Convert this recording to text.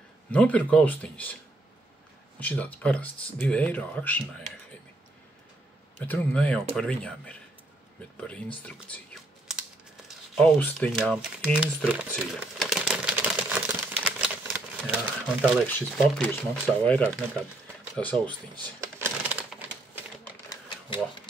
Nopirku austiņas. Viņš ir tāds parasts, 2 eiro Actionā, Heidi. Bet runa ne jau par viņām ir, bet par instrukciju. Austiņām instrukcija. Jā, man tā liekas, šis papīrs maksā vairāk nekā tās austiņas. Vo.